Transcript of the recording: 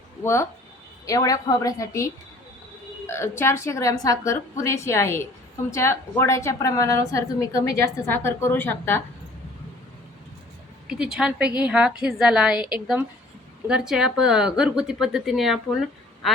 व एवढ्या खोबऱ्यासाठी 400 ग्रॅम साखर पुरेशी आहे. तुमच्या गोडाच्या प्रमाणानुसार तुम्ही कमी जास्त साखर करू शकता. किती छानपैकी हा खीस झाला आहे. एकदम घरच्या घरगुती पद्धतीने आपण.